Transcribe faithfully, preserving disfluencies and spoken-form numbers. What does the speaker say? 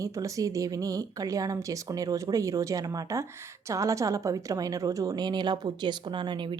తులసీదేవిని కళ్యాణం చేసుకునే రోజు కూడా ఈ రోజే అనమాట. చాలా చాలా పవిత్రమైన రోజు. నేను ఎలా పూజ చేసుకున్నాను అనే.